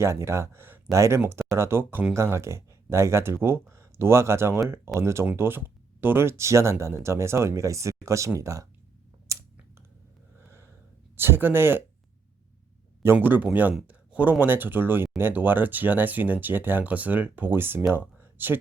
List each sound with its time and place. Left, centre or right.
0.0 s speech: right
5.2 s speech: right
9.3 s a sound: right
11.2 s speech: right
13.2 s speech: right
18.2 s a sound: right